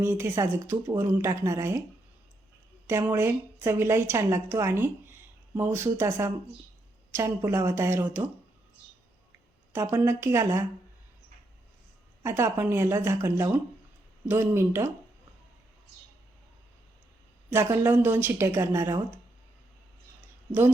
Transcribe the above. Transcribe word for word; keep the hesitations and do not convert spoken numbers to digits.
मी इथे साजूक तूप वरून टाकणार आहे, त्यामुळे चवीलाही छान लागतो आणि मऊसूत असा छान पुलावा तयार होतो. तर आपण नक्की घाला. आता आपण याला झाकण लावून दोन मिनटं झाकण लावून दोन शिट्ट्या करणार आहोत. दोन.